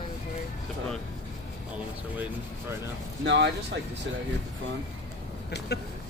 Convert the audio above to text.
So fun. All of us are waiting right now. No, I just like to sit out here for fun.